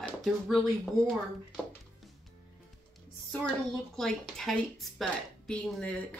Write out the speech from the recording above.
They're really warm. Sort of look like tights, but being the